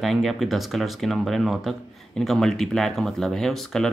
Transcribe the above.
आएंगे आपके 10 कलर्स के नंबर है 9 तक। इनका मल्टीप्लायर का मतलब है उस कलर।